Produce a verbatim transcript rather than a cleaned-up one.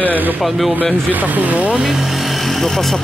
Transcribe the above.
É, meu, meu R G tá com o nome, meu passaporte.